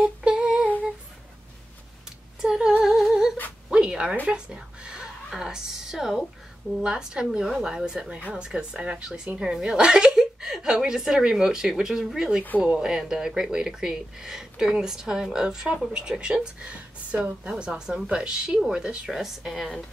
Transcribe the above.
At this. Ta-da! We are in a dress now. So last time Lorelei was at my house, because I've actually seen her in real life, we just did a remote shoot, which was really cool and a great way to create during this time of travel restrictions. So that was awesome. But she wore this dress, and